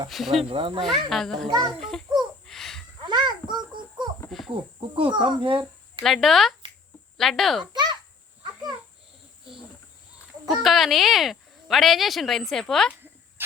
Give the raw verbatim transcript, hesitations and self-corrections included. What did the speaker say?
Run run. Kuku, Kuku, come here. Laddu, Laddu. కుక్క కానీ వాడు ఏం చేసిండ్రు ఇంతసేపు?